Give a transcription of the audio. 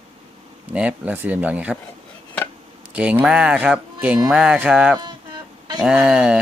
เนฟแล้วสี่เหลี่ยมหยอดไงครับ เก่งมากครับ เก่งมากครับ เออ